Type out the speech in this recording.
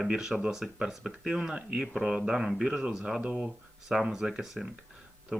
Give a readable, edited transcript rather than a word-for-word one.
Біржа досить перспективна, і про дану біржу згадував сам zkSync.